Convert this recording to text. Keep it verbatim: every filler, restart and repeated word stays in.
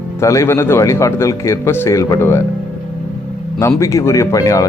தலைவனது வழிகாட்டுதலுக்கு ஏற்ப செயல்படுவர். நம்பிக்கைக்குரிய பணியாளர்.